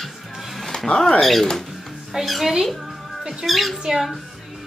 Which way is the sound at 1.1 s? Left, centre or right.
Centre.